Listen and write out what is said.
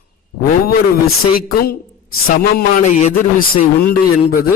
ஒவ்வொரு விசைக்கும் சமமான எதிர்விசை உண்டு என்பது